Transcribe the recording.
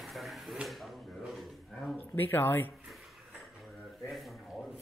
Biết rồi.